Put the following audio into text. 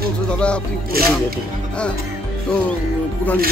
বলছে দাদা আপনি প্রধান, হ্যাঁ তো প্রধান।